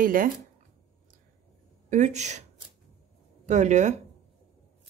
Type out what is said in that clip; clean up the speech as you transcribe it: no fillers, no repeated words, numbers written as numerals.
Ile 3 bölü.